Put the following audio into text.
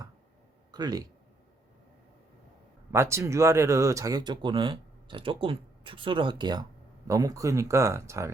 클릭. 마침 URL의 자격 조건을 자, 조금 축소를 할게요. 너무 크니까 잘.